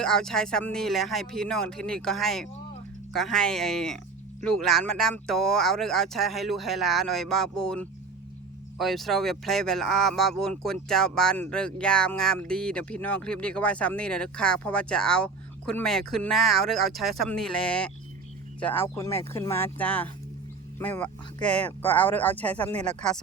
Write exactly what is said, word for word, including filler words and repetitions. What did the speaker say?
เอาใช้ซ้ำนี่แหละให้พี่น้องที่นี่ก็ให้ ก็ให้ไอ้ลูกหลานมาด้ามโตเอาเรื่องเอาใช้ให้ลูกให้หลานหน่อยบ้าบูน โอ้ยเราเวเพลเวลาบาบูนกวนเจ้าบ้านเริกยามงามดีเดี๋ยวพี่น้องคลิปนี้ก็ไว้ซ้ำนี่แหละนะคะเพราะว่าจะเอาคุณแม่ขึ้นหน้าเอาเรื่องเอาใช้ซ้ำนี่แหละ จะเอาคุณแม่ขึ้นมาจ้า ไม่ว่าแกก็เอาเรื่องเอาใช้ซ้ำนี่แหละค่ะ